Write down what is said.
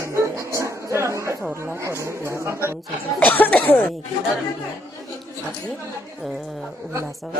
ସବୁ ସରିଲା ପରେ, ବିହା ବରପନ୍ ସବୁ ସରିଲା ପରେ ହେଇକି ଚଉଲ୍ ଦିଆ। ବାକି ହୁଲାସ।